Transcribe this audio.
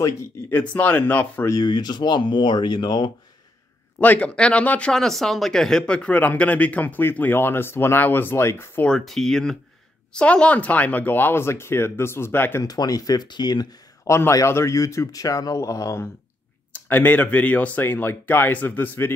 Like, it's not enough for you. You just want more, you know? Like, and I'm not trying to sound like a hypocrite. I'm gonna be completely honest. When I was like 14, so a long time ago, I was a kid. This was back in 2015 on my other YouTube channel. I made a video saying, like, guys, if this video